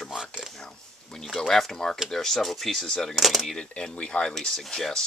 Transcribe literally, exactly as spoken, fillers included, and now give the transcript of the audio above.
Aftermarket. Now, when you go aftermarket, there are several pieces that are gonna be needed, and we highly suggest.